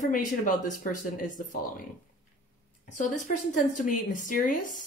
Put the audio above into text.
Information about this person is the following. So this person tends to be mysterious.